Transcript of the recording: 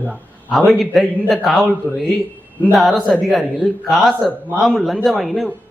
அவன்கிட்ட இந்த காவல்துறை, இந்த அரசு அதிகாரிகள் காசை மாமூல் லஞ்சம் வாங்கின்னு.